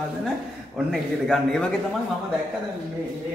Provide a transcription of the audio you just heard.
ඔන්න එළියට ගන්න. ඒ වගේ තමයි මම දැක්ක දැන් මේ.